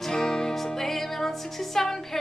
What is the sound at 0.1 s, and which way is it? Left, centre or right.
Music, centre.